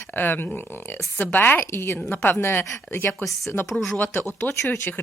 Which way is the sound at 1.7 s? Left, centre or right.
Left.